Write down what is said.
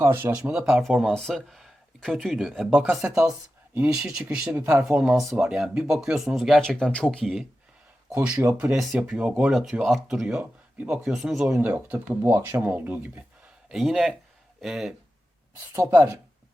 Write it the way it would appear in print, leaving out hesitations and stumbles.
Karşılaşmada performansı kötüydü. Bakasetas inişli çıkışlı bir performansı var. Yani bir bakıyorsunuz gerçekten çok iyi. Koşuyor, pres yapıyor, gol atıyor, attırıyor. Bir bakıyorsunuz oyunda yok. Tıpkı bu akşam olduğu gibi. Yine stoper.